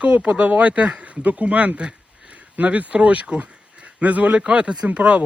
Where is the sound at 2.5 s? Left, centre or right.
Right.